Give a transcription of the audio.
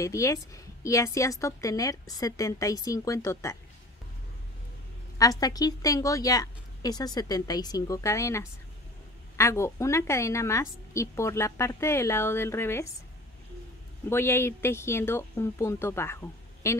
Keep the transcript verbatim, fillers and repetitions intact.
Diez y así hasta obtener setenta y cinco en total. Hasta aquí tengo ya esas setenta y cinco cadenas. Hago una cadena más y por la parte del lado del revés voy a ir tejiendo un punto bajo. En